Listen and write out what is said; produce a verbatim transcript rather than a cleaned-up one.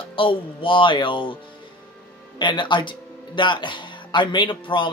A while, and I, that, I made a promise.